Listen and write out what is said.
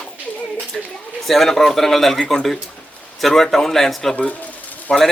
സേവന പ്രവർത്തനങ്ങൾ നൽകിക്കൊണ്ട് ചെറുപുഴ town lions club വളരെ.